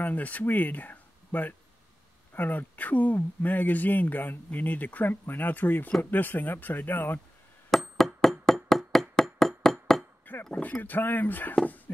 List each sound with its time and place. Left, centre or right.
0.0 s speech: left
8.0 s hammer: centre
9.6 s glass: centre
10.5 s speech: left